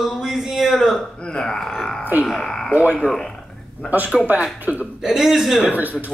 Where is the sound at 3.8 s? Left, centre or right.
Right.